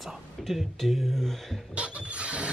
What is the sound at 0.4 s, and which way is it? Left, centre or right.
Speech, centre.